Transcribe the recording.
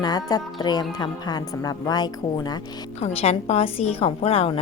นะจัดเตรียมทำพานสำหรับไหว้ครูนะ ของชั้นป .4 ของพวกเรานะ